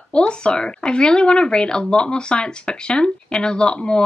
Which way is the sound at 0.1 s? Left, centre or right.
Left.